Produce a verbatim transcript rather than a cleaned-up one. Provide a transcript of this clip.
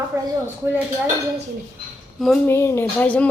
આપણે જો સ્કૂલેથી આવી ગયા છીએ ને, મમ્મી ને ભાઈ જમવા.